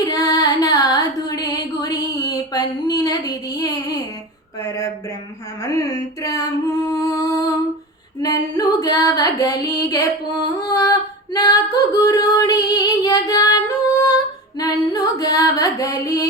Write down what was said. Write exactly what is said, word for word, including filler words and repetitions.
ఇందిరానాథుడే గురి పన్నినదిదియే పరబ్రహ్మ మంత్రము. నన్ను గావగలిగే పో నాకు గురుడీయగాను, నన్ను గావగలి.